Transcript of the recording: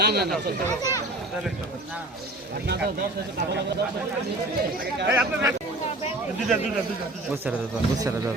বুঝতে।